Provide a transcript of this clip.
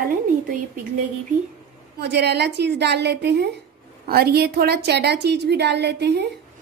नहीं तो ये पिघलेगी भी। मोजरेला चीज़ डाल लेते हैं और ये थोड़ा चेडर चीज़ भी डाल लेते हैं।